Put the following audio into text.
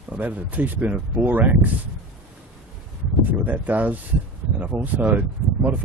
I've added a teaspoon of borax. See what that does. And I've also modified.